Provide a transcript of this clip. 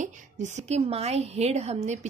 जैसे कि my head हमने।